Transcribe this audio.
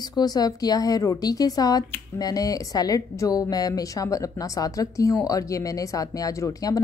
इसको सर्व किया है रोटी के साथ। मैंने सैलेड जो मैं हमेशा अपना साथ रखती हूँ और ये मैंने साथ में आज रोटियाँ।